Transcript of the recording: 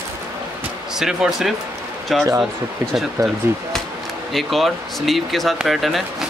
सिर्फ और सिर्फ 475 जी। एक और स्लीव के साथ पैटर्न है।